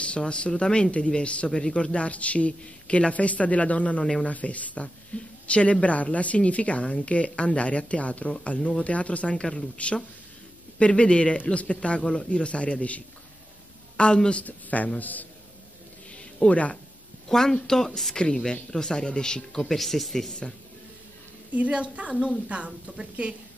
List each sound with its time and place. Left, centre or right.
0.0 s speech: left
14.4 s speech: left
16.4 s speech: left
17.3 s speech: centre
21.5 s a woman's voice: right